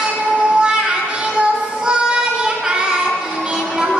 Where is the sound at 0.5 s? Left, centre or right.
Centre.